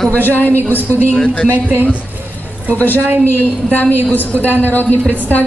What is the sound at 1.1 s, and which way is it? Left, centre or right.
Speech, left.